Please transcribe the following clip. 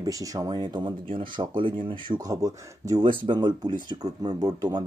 বেশি সময় নেই। তোমাদের জন্য, সকলের জন্য সুখবর যে West Bengal police recruitment board তোমাদের।